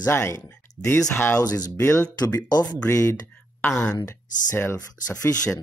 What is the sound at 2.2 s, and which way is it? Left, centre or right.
Speech, left.